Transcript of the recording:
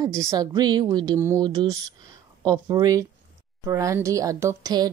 Disagree with the modus operandi adopted.